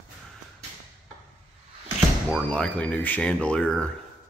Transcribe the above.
More than likely new chandelier.